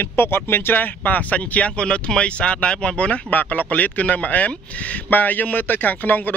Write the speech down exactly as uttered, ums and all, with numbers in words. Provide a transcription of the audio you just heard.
ពុកអត់មានច្រេះបាទសាច់ជាងក៏នៅថ្មីស្អាតដែរបងប្អូនណាបាទក្លុកកលៀតគឺនៅមួយអែមបាទយើងមើលទៅខាងក្នុងក៏។